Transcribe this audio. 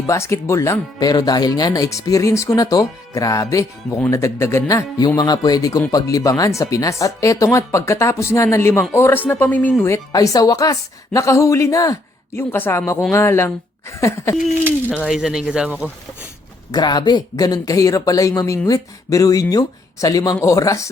Basketball lang. Pero dahil nga na-experience ko na to, grabe, mukhang nadagdagan na yung mga pwede kong paglibangan sa Pinas. At eto nga't pagkatapos nga ng 5 oras na pamimingwit, ay sa wakas, nakahuli na! Yung kasama ko nga lang. Nakaisa na yung kasama ko. Grabe, ganun kahirap pala yung mamingwit. Biruin nyo, sa 5 oras.